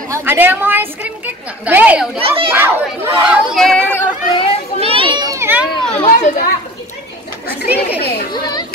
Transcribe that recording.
Ada yang mau ice cream cake nggak? Nggak ada ya udah. Oke. Ice cream cake.